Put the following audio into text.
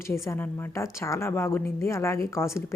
చేశాను అనమాట. చాలా బాగుంది. అలాగే కాసులు.